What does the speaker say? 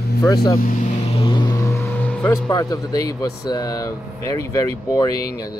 First part of the day was very, very boring.